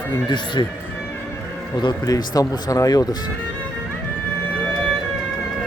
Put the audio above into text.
Endüstri. Oda Kule, İstanbul Sanayi Odası.